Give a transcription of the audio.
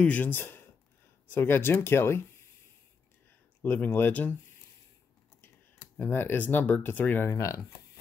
Illusions. So we got Jim Kelly, Living Legend, and that is numbered to 399.